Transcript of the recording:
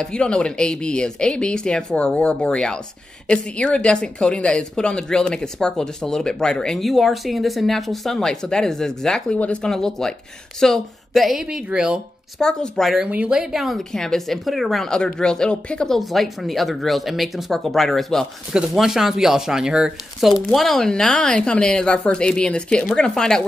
If you don't know what an AB is, AB stands for Aurora Borealis. It's the iridescent coating that is put on the drill to make it sparkle just a little bit brighter. And you are seeing this in natural sunlight, so that is exactly what it's going to look like. So the AB drill sparkles brighter, and when you lay it down on the canvas and put it around other drills, it'll pick up those light from the other drills and make them sparkle brighter as well. Because if one shines, we all shine, you heard? So 109 coming in is our first AB in this kit, and we're going to find out where